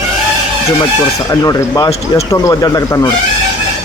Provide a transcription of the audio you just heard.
Zoom ಹಾಕಿ ತೋರ್ಸ. ಅಲ್ಲಿ ನೋಡ್ರಿ, ಭಾಳ ಎಷ್ಟೊಂದು ಒದ್ದಾಡ್ಲಾಕತ್ತಾನ ನೋಡ್ರಿ.